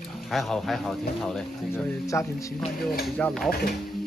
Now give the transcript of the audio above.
还好还好，挺好的。这个所以家庭情况就比较恼火。